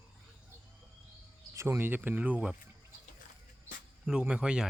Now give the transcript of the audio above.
ช่วงนี้จะเป็นลูกแบบ ลูกไม่ค่อยใหญ่